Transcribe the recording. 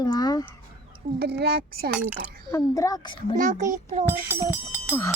ద్రాక్ష అంట. ద్రాక్ష. నాకు ఇక్కడ వరకు.